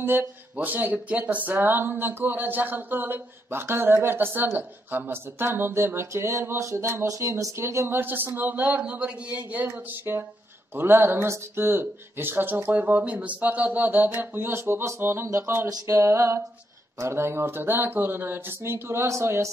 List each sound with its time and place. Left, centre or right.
0.0 s speech: right